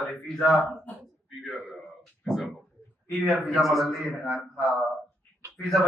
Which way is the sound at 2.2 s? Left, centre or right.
Centre.